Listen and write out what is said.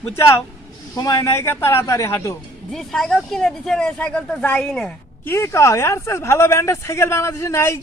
বুঝছাও, সময় নাই কা, তাড়াতাড়ি হাঁটো। যে সাইকেল কিনে দিচ্ছেন এই সাইকেল তো যাই না। কি কও, এর চেয়ে ভালো ব্র্যান্ডের সাইকেল বাংলাদেশে নাই।